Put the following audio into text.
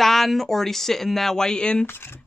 Dan already sitting there waiting.